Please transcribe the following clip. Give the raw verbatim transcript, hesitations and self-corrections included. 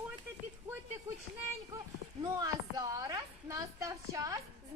Підходьте, підходьте кучненько. Ну а зараз настав час.